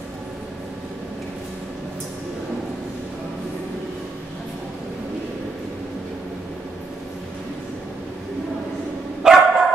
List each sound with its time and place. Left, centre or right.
9.2 s dog: centre